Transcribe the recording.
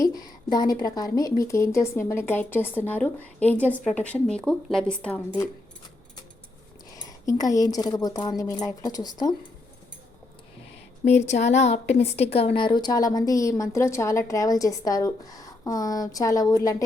దాని ప్రకారమే మీకు ఏంజల్స్ మిమ్మల్ని గైడ్ చేస్తున్నారు. ఏంజల్స్ ప్రొటెక్షన్ మీకు లభిస్తూ ఉంది. ఇంకా ఏం జరగబోతా ఉంది మీ లైఫ్లో చూస్తాం. మీరు చాలా ఆప్టిమిస్టిక్గా ఉన్నారు. చాలామంది ఈ మంత్లో చాలా ట్రావెల్ చేస్తారు. చాలా ఊర్లు అంటే.